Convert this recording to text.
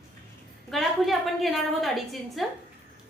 गळाखोली आपण घेणार आहोत 2.5 इंच.